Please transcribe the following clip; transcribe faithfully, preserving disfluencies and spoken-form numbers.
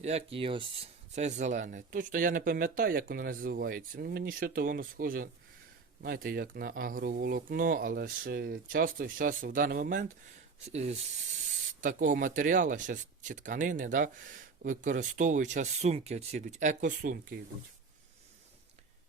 Як і ось цей зелений. Точно я не пам'ятаю, як воно називається. Ну, мені що то воно схоже, знаєте, як на агроволокно, але ж е, часто, часто в даний момент е, з такого матеріалу, ще чи тканини, да, використовують час сумки оці йдуть, екосумки йдуть.